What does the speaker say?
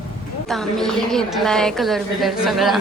आता आम्ही घेतलाय कलर बिलर सगळा.